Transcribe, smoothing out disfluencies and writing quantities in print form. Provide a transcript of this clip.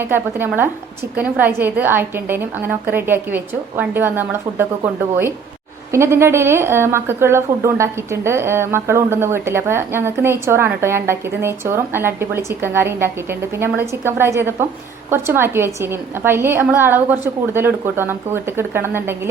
ആയപ്പോൾ നമ്മൾ ചിക്കനും ഫ്രൈ ചെയ്ത് ആയിട്ടുണ്ടേനും. അങ്ങനെ ഒക്കെ റെഡിയാക്കി വെച്ചു. വണ്ടി വന്ന് നമ്മളെ ഫുഡൊക്കെ കൊണ്ടുപോയി. പിന്നെ ഇതിന്റെ ഇടയിൽ മക്കൾക്കുള്ള ഫുഡും ഉണ്ടാക്കിയിട്ടുണ്ട്. മക്കളും ഉണ്ടെന്ന് വീട്ടിൽ. അപ്പോൾ ഞങ്ങൾക്ക് നെയ്ച്ചോറാണ് കേട്ടോ ഞാൻ ഉണ്ടാക്കിയത്. നെയ്ച്ചോറും നല്ല അടിപൊളി ചിക്കൻ കറി ഉണ്ടാക്കിയിട്ടുണ്ട്. പിന്നെ നമ്മൾ ചിക്കൻ ഫ്രൈ ചെയ്തപ്പം കുറച്ച് മാറ്റി വെച്ചിനി. അപ്പോൾ അതിൽ നമ്മൾ അളവ് കുറച്ച് കൂടുതൽ എടുക്കും കേട്ടോ, നമുക്ക് വീട്ടിലേക്ക് എടുക്കണം എന്നുണ്ടെങ്കിൽ.